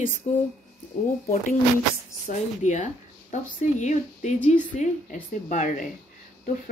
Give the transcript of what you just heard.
इसको वो potting mix soil दिया, तब से ये तेज़ी से ऐसे बढ़ रहे। तो।